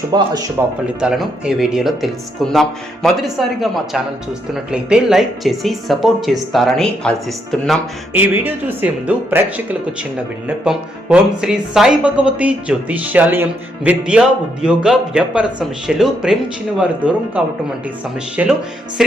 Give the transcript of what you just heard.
శుభ అశుభ ఫలితాలను ఈ వీడియోలో తెలుసుకుందాం. మొదటిసారిగా మా ఛానల్ చూస్తున్నట్లయితే లైక్ చేసి సపోర్ట్ చేస్తారని ఆశిస్తున్నాం. ఈ వీడియో చూసే ముందు ప్రేక్షకులకు చిన్న విన్నపం. ఓం శ్రీ సాయి భగవతి జ్యోతిష్యాలయం. విద్య, ఉద్యోగ, వ్యాపార సమస్యలు, ప్రేమించిన వారు దూరం కావటం వంటి సమస్యలు, శ్రీ